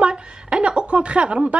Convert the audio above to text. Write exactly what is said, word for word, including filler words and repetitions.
أنا au contraire رمضان.